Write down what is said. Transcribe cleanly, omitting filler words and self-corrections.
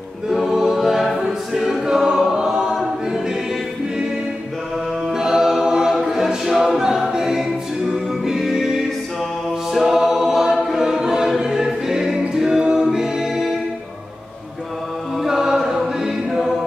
Though life would still go on, believe me. The world could show nothing to me. So what good would living do me? God only knows.